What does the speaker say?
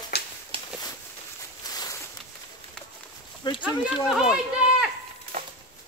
Red team to our right.